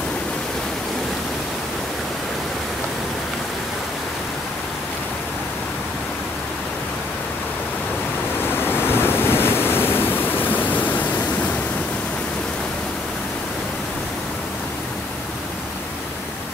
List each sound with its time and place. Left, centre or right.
8.6 s waves: left